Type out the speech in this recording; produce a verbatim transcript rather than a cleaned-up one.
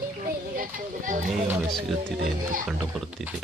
ಮನೆಯು ಎಸೆಯುತ್ತಿದೆ ಎಂದು ಕಂಡು ಬರುತ್ತಿದೆ.